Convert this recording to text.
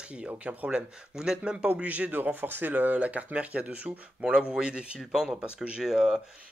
Aucun problème. Vous n'êtes même pas obligé de renforcer la carte mère qu'il y a dessous. Bon là vous voyez des fils pendre parce que j'ai